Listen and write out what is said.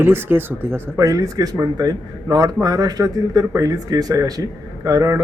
पहिलीच केस होती का सर? पहिलीच केस म्हणता येईल. नॉर्थ महाराष्ट्रातील तर पहिलीच केस आहे अशी, कारण.